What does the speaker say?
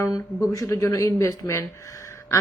ভবিষ্যতের জন্য ইনভেস্টমেন্ট।